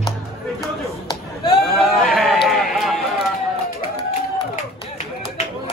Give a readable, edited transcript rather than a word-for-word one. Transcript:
Hey, Jojo.